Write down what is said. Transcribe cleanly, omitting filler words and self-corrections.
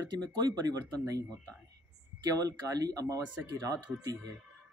में कोई परिवर्तन नहीं होता है, केवल काली अमावस्या की रात होती है।